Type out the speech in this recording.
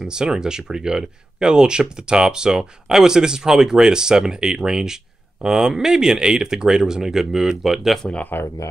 And the centering's actually pretty good. We got a little chip at the top, so I would say this is probably grade a 7 to 8 range. Maybe an 8 if the grader was in a good mood, but definitely not higher than that.